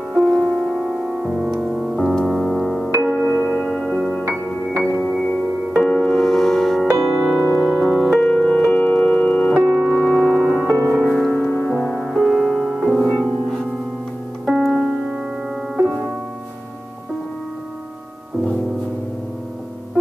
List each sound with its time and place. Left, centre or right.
0.1 s music: centre
4.2 s music: right
4.8 s music: centre
7.5 s piano: centre
8.2 s music: centre
9.5 s music: centre
9.9 s music: centre
10.7 s music: right
11.1 s music: centre
11.4 s music: left
11.8 s music: centre
14.4 s music: centre